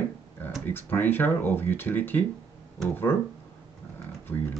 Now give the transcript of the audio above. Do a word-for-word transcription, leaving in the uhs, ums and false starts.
uh, exponential of utility over uh, V.